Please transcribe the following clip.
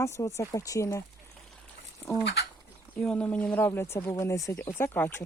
М'ясо оце качине. О, і воно мені нравляться, бо вони сидять. Оце качур.